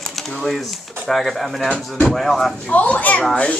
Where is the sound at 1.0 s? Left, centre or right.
Centre.